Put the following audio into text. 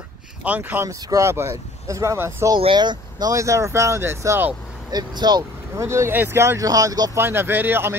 Uncommon Scrabble. This Scrabble is so rare, no one's ever found it. So if we're doing a scavenger hunt to go find that video, I mean.